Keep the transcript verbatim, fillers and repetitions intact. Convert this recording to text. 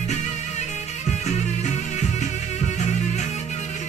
(no speech)